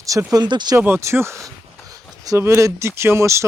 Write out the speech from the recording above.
Çırpındıkça batıyor. Mesela böyle dik yamaçlar.